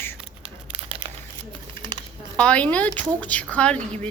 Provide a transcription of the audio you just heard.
Aynı çok çıkar gibi.